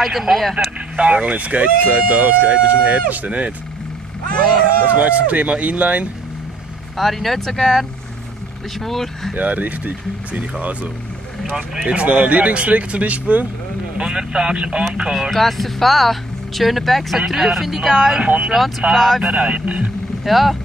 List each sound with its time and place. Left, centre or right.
0.0 s speech: centre
0.9 s speech: right
4.9 s speech: right
7.0 s speech: centre
8.8 s speech: centre
9.3 s speech: right
11.5 s speech: centre
11.9 s speech: right
13.9 s speech: right
15.3 s speech: centre
18.2 s speech: right
18.5 s speech: centre
19.3 s speech: right
20.2 s speech: centre